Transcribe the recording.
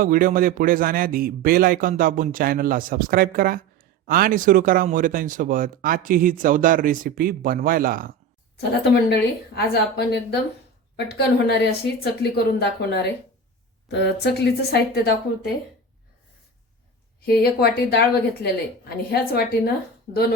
व्हिडिओमध्ये पुढे जाण्याआधी बेल आयकॉन दाबून चॅनलला सबस्क्राईब करा आणि सुरू करा मोरेताईंसोबत आजची ही चवदार रेसिपी बनवायला. चला तर मंडळी, आज आपण एकदम पटकन होणारी अशी चकली करून दाखवणार आहे. तर चकलीचं साहित्य दाखवते. हे एक वाटी डाळ घेतलेलं आहे आणि ह्याच वाटीनं 2.